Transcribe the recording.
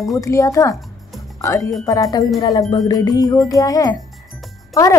गूँथ लिया था और ये पराठा भी मेरा लगभग रेडी ही हो गया है। और